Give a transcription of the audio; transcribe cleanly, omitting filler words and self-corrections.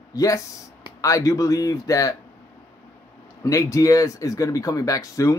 Yes, I do believe that Nate Diaz is going to be coming back soon.